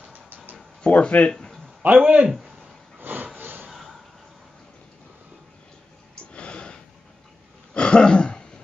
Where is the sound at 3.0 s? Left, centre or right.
Right.